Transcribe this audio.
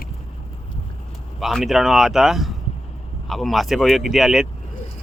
पहा मित्रांनो, आता आपण मासे पाहूया किती आलेत.